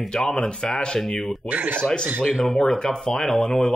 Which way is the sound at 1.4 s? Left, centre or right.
Right.